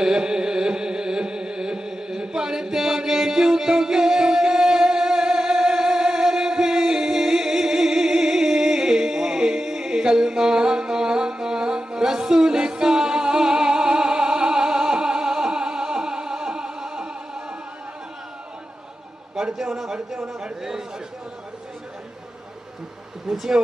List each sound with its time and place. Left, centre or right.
0.0 s music: centre
19.5 s a sound: centre
23.2 s speech: centre